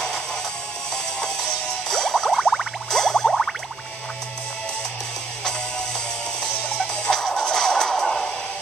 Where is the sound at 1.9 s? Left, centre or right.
Centre.